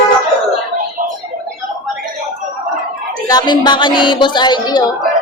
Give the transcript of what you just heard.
Daming baka ni Boss RD, oh.